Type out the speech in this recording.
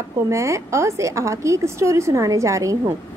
आपको मैं अ से आ की एक स्टोरी सुनाने जा रही हूँ।